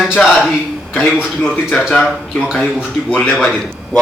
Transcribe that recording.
आधी काही गोष्टींवरती चर्चा किंवा काही गोष्टी बोलल्या पाहिजेत.